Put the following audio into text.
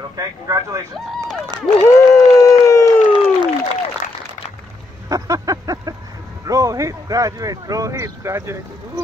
Okay, congratulations. Woohoo! Rohit graduate, Rohit graduate.